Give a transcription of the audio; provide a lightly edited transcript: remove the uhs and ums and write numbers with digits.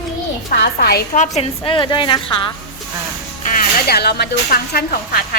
มีฝาใสครอบเซ็นเซอร์ด้วยนะคะ แล้วเดี๋ยวเรามาดูฟังก์ชันของฝาท้าย